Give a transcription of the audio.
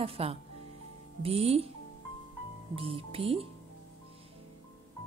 F B B P.